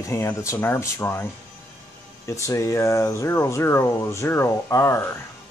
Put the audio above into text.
Hand, it's an Armstrong. It's a 000R.